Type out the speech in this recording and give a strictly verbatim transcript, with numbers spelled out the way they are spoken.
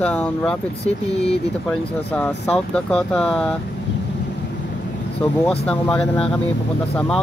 Town, Rapid City, dito pa rin sa, sa South Dakota. So bukas ng umaga na lang kami pupunta sa Mount.